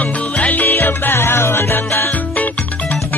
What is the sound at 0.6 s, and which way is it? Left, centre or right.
Music, left.